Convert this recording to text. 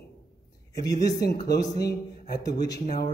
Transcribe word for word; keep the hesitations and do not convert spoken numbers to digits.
If you listen closely at the witching hour,